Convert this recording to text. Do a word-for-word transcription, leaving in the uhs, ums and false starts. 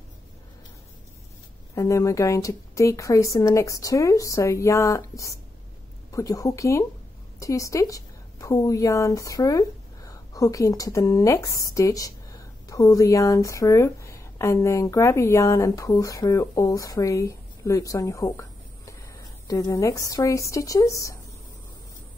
And then we're going to decrease in the next two. So yarn, put your hook in to your stitch, pull yarn through, hook into the next stitch, pull the yarn through, and then grab your yarn and pull through all three loops on your hook. Do the next three stitches.